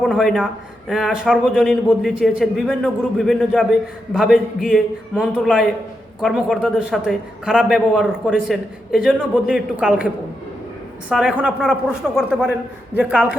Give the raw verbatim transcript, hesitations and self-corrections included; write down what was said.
হয় না, সর্বজনীন বদলি চেয়েছেন, বিভিন্ন গ্রুপ বিভিন্ন যাবে ভাবে গিয়ে মন্ত্রণালয়ে কর্মকর্তাদের সাথে খারাপ ব্যবহার করেছেন, এজন্য বদলি একটু কালক্ষেপণ। স্যার, এখন আপনারা প্রশ্ন করতে পারেন যে কালক্ষেপণ।